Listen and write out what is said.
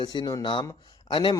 નું નામ અને.